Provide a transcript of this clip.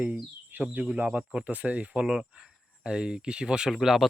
এই সবজিগুলো আবাদ করতেছে, এই কৃষি ফসলগুলো আবাদ।